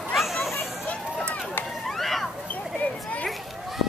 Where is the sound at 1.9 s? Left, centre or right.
Centre.